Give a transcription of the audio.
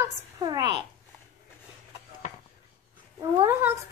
Parade. The Waterhogs.